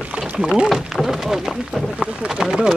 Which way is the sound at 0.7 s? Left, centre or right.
Centre.